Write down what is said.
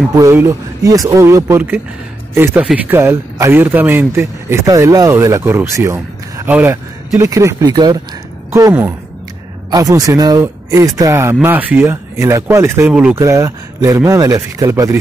Pueblo, y es obvio porque esta fiscal abiertamente está del lado de la corrupción. Ahora, yo les quiero explicar cómo ha funcionado esta mafia en la cual está involucrada la hermana de la fiscal Patricia.